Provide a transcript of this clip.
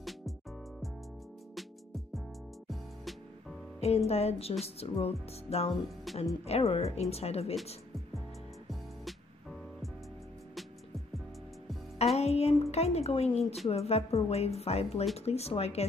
And I just wrote down an error inside of it. I am kind of going into a vaporwave vibe lately, so I guess